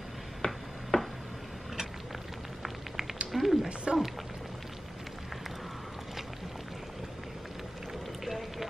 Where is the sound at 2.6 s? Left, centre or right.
Centre.